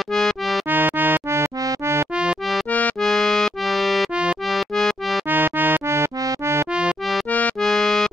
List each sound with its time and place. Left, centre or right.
0.1 s music: centre
0.7 s music: right
3.0 s music: centre
5.3 s music: right
7.6 s music: centre